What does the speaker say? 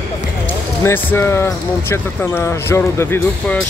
Днес момчетата на Жоро Давидов.